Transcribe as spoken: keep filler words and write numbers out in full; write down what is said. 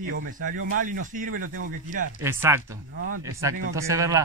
O me salió mal y no sirve, lo tengo que tirar. Exacto, ¿No? Entonces exacto. Entonces que... verla.